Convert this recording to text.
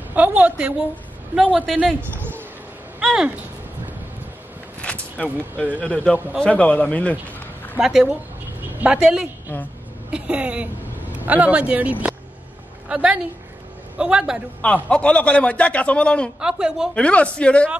Owó tèwo lówó tẹ́lẹ̀ yìí. Ẹ wo, ẹ dákun, ṣẹ́gbà bàtà mi lẹ̀. Bàtẹ́wó bàtẹ́lẹ̀ ọlọ́mọdé rí bi. Ọ̀gbẹ́ni, owó àgbàdo. Ọkọ̀ ọlọ́kọ̀ lẹ́mọ̀ jákè aṣọ mọ́ lọ́rùn. Ọkọ̀ èwo? Èmi mọ̀ sí eré.